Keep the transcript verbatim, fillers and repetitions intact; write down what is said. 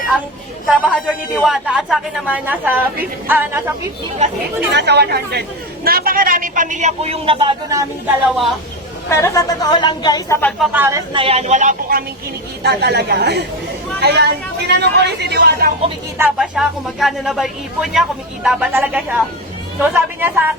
Ang trabahador ni Diwata at sa akin naman nasa fifty, ah, nasa fifty plus fifty, nasa one hundred. Napakaraming pamilya po yung nabago namin dalawa. Pero sa totoo lang guys, sa pagpapares na yan, wala po kaming kinikita talaga. Ayan, tinanong ko rin si Diwata kung kumikita ba siya, kung magkano na ba yung ipon niya, kumikita ba talaga siya. So sabi niya sa